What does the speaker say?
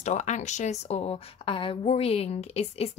Or anxious or worrying is